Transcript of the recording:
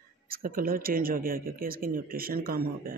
इसका colour change हो गया क्योंकि इसकी न्यूट्रिशन कम हो गया।